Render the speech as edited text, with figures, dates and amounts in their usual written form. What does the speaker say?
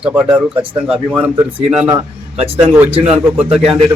కష్టపడ్డారు. ఖచ్చితంగా అభిమానంతో సీనన్న ఖచ్చితంగా వచ్చిండు అనుకో కొత్త క్యాండిడేట్.